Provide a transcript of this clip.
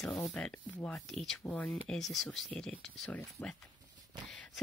A little bit what each one is associated sort of with. So.